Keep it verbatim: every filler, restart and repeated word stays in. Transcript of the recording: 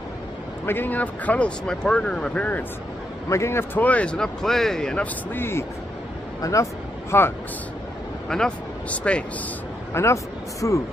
Am I getting enough cuddles from my partner and my parents? Am I getting enough toys, enough play, enough sleep, enough hugs, enough space, enough food?